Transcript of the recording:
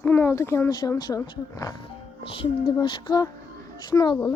Bunu aldık, yanlış yanlış yanlış. Şimdi başka şunu alalım.